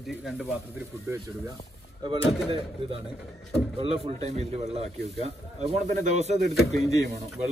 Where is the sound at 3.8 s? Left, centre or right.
Right.